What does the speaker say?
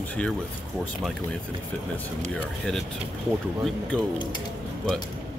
Here with, of course, Michael Anthony Fitness, and we are headed to Puerto Rico. What?